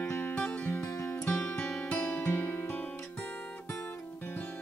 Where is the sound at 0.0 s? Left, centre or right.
Left.